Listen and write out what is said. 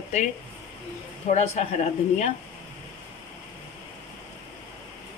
पत्ते, थोड़ा सा हरा धनिया।